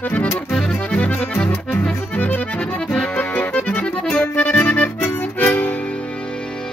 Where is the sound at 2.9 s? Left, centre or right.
Centre.